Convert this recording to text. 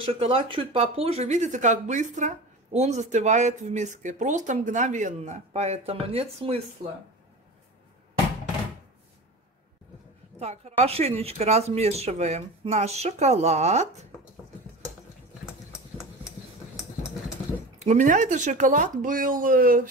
Шоколад чуть попозже. Видите, как быстро он застывает в миске. Просто мгновенно. Поэтому нет смысла. Так, хорошенечко размешиваем наш шоколад. У меня этот шоколад был